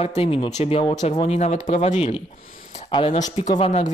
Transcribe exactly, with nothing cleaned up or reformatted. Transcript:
Minucie biało-czerwoni nawet prowadzili, ale naszpikowana